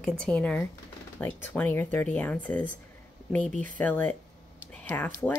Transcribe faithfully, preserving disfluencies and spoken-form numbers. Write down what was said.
Container, like twenty or thirty ounces, maybe fill it halfway.